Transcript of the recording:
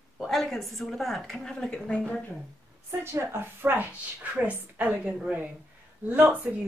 What elegance is all about. Come and have a look at the main bedroom. Such a fresh, crisp, elegant room. Lots of